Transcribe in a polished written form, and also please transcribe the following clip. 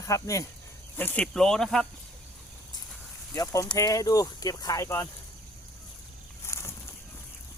ครับนี่เป็น10 โลนะครับ เดี๋ยวผมเทให้ดูเก็บขายก่อน